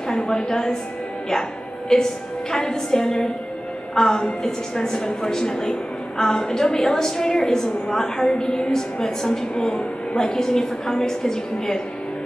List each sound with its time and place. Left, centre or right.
0.1 s a woman's voice: left
1.9 s a woman's voice: centre